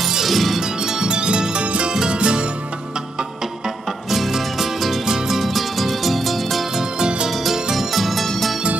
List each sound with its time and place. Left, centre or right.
0.2 s music: centre
0.6 s music: centre
1.1 s music: right
4.1 s music: centre
5.0 s music: centre
5.4 s music: centre
6.8 s music: right
7.7 s music: centre